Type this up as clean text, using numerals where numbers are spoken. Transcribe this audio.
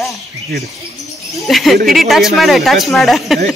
ಇಡಿ, touch ಮಾಡ, touch ಮಾಡ.